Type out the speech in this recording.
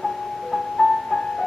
(no speech)